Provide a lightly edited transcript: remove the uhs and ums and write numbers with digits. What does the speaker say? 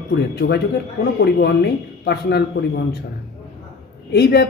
যোগাযোগের কোনো পরিবহন নেই, পার্সোনাল পরিবহন ছাড়া। এই।